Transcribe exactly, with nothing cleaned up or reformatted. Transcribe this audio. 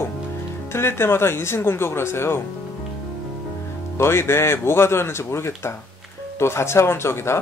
틀릴 때마다 인신공격을 하세요. 너희 뇌에 뭐가 들어있는지 모르겠다. 너 사차원적이다.